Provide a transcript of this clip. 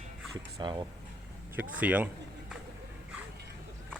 Check sound เช็คเสียง